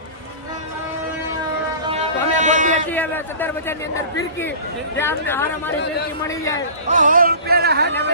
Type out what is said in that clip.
તો અમે ગોતીએ છીએ હવે સદર બજારની અંદર ફિરકી, જ્યાં અમને હારા મારી ફિરકી મળી જાય. અને અમે.